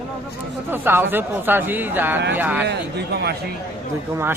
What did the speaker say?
তো চাওছে 85, যা 80। 2 কম 80। 2 কম।